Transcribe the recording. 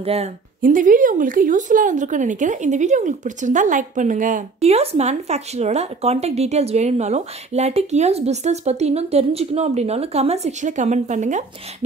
இந்த வீடியோ உங்களுக்கு யூஸ்ஃபுல்லாக இருந்திருக்கும்னு நினைக்கிறேன். இந்த வீடியோ உங்களுக்கு பிடிச்சிருந்தா லைக் பண்ணுங்க. கியோஸ் மேனுஃபேக்சரோட கான்டாக்ட் டீட்டெயில்ஸ் வேணும்னாலும் இல்லாட்டி கியோஸ் பிஸ்னஸ் பற்றி இன்னும் தெரிஞ்சுக்கணும் அப்படின்னாலும் கமெண்ட் செக்ஷனில் கமெண்ட் பண்ணுங்க.